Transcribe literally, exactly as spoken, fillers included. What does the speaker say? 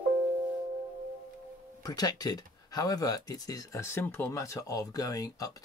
Protected. However, it is a simple matter of going up.